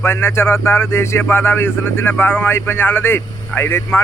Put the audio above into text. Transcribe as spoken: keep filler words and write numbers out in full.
N H അറുപത്താറ് ദേശീയപാത വികസനത്തിന്റെ ഭാഗമായി ഇപ്പം ഞാനുള്ളത് ഹൈലൈറ്റ് മാൾ.